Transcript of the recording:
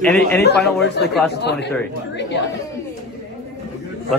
Any final words to the class of 23?